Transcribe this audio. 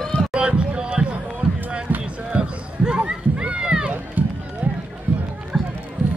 Ropes, guys, I want you and yourselves.